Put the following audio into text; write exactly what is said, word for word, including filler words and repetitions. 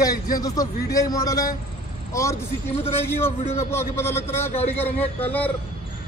जी हाँ दोस्तों, V D I model है और जिसकी कीमत रहेगी वो वीडियो में आपको आगे पता लगता रहेगा। गाड़ी का रंग है कलर।